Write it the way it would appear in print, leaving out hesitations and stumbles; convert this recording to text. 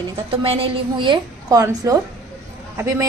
का। तो मैंने ली हूँ ये कॉर्नफ्लोर। अभी मैं।